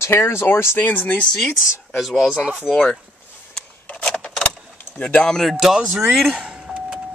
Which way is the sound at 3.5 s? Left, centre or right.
Left.